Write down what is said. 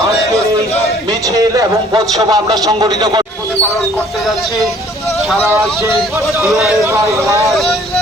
আজকের এই মিছিল এবং পথসভা আমরা সংগঠিত করে প্রতিপালন করতে যাচ্ছি। সারা রাজ্যে ডিওয়াইএফআই।